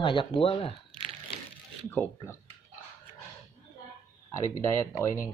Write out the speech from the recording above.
Ngajak gua lah. Goblok. Arif Hidayat, oh ini.